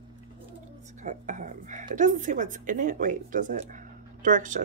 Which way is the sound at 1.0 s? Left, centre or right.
Right.